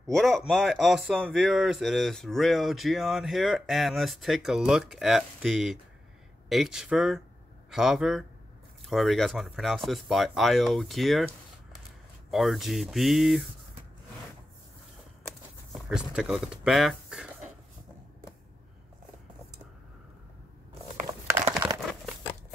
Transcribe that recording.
What up, my awesome viewers? It is Real Gian here, and let's take a look at the HVER, however you guys want to pronounce this, by IOGEAR RGB. Here's take a look at the back.